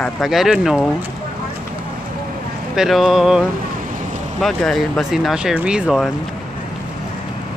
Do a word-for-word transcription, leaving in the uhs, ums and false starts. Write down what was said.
Tag, I don't know. Pero bagay, basin na siya reason.